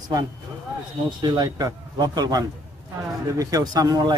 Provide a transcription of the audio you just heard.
One. It's mostly like a local one. Then we have some more like.